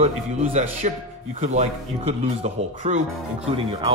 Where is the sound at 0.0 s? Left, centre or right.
Right.